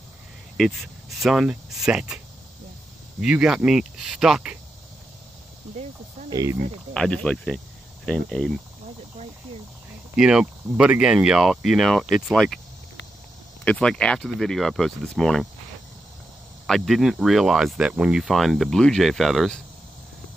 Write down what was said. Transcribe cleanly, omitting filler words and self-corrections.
It's sunset. Yeah. You got me stuck. There's the sun. Aiden. I just like saying Aiden. Why is it bright here? You know, but again, y'all, you know, it's like after the video I posted this morning, I didn't realize that when you find the blue jay feathers,